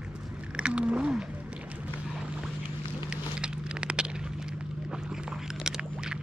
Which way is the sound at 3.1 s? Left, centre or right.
Right.